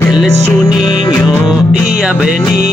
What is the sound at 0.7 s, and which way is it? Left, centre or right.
Music, left.